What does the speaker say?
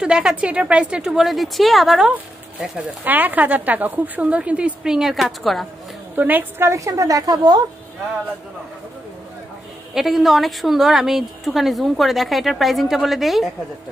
একটু দেখাচ্ছি, এটার প্রাইসটা একটু বলে দিচ্ছি আবারও, 1000 টাকা। খুব সুন্দর কিন্তু স্প্রিং এর কাজ করা। তো নেক্সট কালেকশনটা দেখাবো, এটা কিন্তু অনেক সুন্দর, আমি একটুখানি জুম করে দেখাই। এটার প্রাইসিংটা বলে দেই।